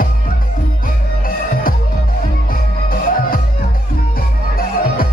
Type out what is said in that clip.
(no speech)